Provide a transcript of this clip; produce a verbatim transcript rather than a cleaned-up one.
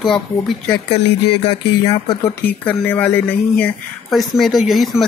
तो आप वो भी चेक कर लीजिएगा कि यहाँ पर तो ठीक करने वाले नहीं हैं और इसमें तो यही समस्या।